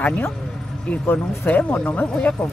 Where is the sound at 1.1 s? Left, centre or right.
Left.